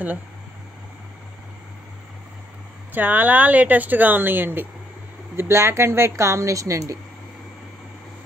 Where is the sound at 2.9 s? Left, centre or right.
Right.